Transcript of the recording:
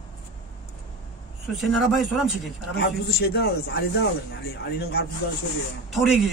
Senin arabayı sonra mı çekecek? Arabayı Karpuzu şeyden alırız. Ali'den alırız. Ali'nin karpuzları çok iyi ya. Oraya gidiyor.